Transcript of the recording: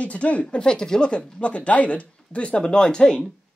To do. In fact, if you look at David, verse number 19,